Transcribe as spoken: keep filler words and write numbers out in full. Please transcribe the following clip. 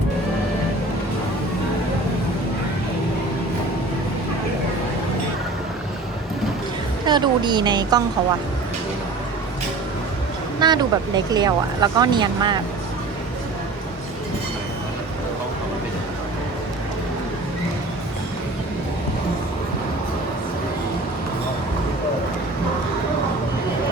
เธอดูดีในกล้องเขาอะ หน้าดูแบบเล็กเรียวอะแล้วก็เนียนมาก กล้องเขามันเป็นอย่างนั้น